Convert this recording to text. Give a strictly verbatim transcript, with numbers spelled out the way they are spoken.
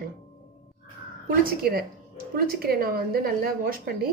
புளிச்சக்கீரை புளிச்சக்கீரை நான் வந்து நல்லா வாஷ் பண்ணி.